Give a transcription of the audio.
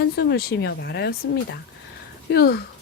한숨을 쉬며 말하였습니다. 휴.